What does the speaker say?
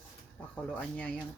Pakuluan niya yung